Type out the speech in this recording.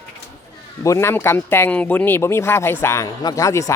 บุญนำกรรมแต่ง บุญนี่บ่มีพาไผสร้าง นอกจากเฮาสิสร้าง